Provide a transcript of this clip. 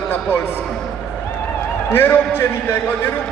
Dla Polski. Nie róbcie mi tego, nie róbcie.